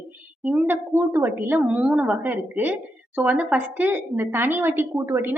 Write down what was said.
இந்த கூட்டு வட்டியில் 3 வகை இருக்குது. ஸோ வந்து ஃபஸ்ட்டு இந்த தனி வட்டி கூட்டு வட்டினா.